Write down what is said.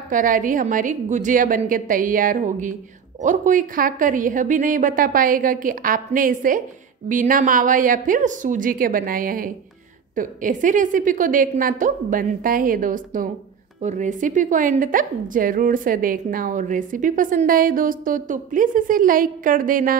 करारी हमारी गुजिया बनके तैयार होगी और कोई खाकर यह भी नहीं बता पाएगा कि आपने इसे बिना मावा या फिर सूजी के बनाया है। तो ऐसी रेसिपी को देखना तो बनता है दोस्तों, और रेसिपी को एंड तक ज़रूर से देखना। और रेसिपी पसंद आए दोस्तों तो प्लीज़ इसे लाइक कर देना।